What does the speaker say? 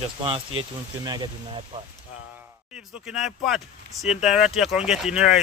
Just go and stay tuned till me I get in my pot. Peeps, look in my pot. Same time right here can get in the rice.